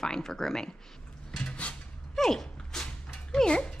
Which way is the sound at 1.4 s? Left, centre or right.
Left.